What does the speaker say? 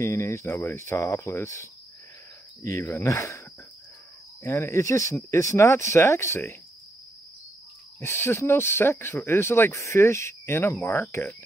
Bikinis, nobody's topless, even. And it's not sexy. It's just no sex. It's like fish in a market.